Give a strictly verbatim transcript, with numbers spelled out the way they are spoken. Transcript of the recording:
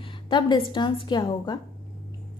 तब डिस्टेंस क्या होगा?